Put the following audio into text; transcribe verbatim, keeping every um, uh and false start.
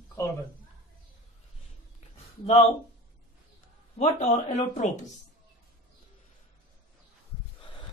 Carbon. Now, what are allotropes?